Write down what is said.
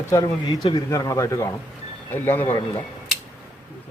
വെച്ചാലും ഈച്ച വിരിഞ്ഞിറങ്ങുന്നതായിട്ട് കാണും. അതില്ലാന്ന് പറയുന്നില്ല.